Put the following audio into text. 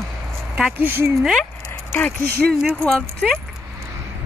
Taki silny? Taki silny chłopczyk?